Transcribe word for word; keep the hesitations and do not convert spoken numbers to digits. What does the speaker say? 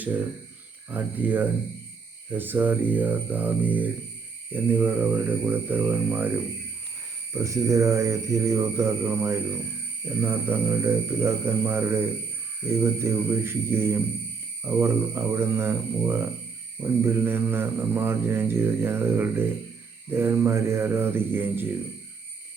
Adrian, Jezariah, Daniel എന്നിവർ അവരുടെ കുലത്തലവന്മാരും പ്രസിദ്ധരായ ധീരയോദ്ധാക്കളുമായിരുന്നു. എന്നാൽ തങ്ങളുടെ പിതാക്കന്മാരുടെ ദൈവത്തെ ഉപേക്ഷിക്കുകയും അവർ അവിടുന്ന് മുൻപിൽ നിന്ന് നിർമ്മാർജ്ജനം ചെയ്ത ജനതകളുടെ ദേവന്മാരെ ആരാധിക്കുകയും ചെയ്തു.